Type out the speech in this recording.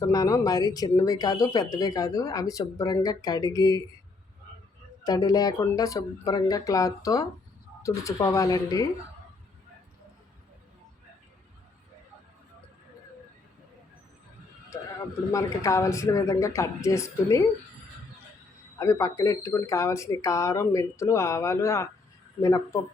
మరీ చిన్నవి కాదు, పెద్దవి కాదు. అవి శుభ్రంగా కడిగి తడి లేకుండా శుభ్రంగా క్లాత్తో తుడుచుకోవాలండి. అప్పుడు మనకి కావాల్సిన విధంగా కట్ చేసుకుని అవి పక్కన పెట్టుకుని కావాల్సిన కారం, మెంతులు, ఆవాలు, మినప్పప్పు.